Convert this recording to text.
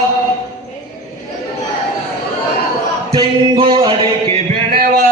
ತೆಂಗು ಅಡಿಕೆ ಬೆಳೆವ.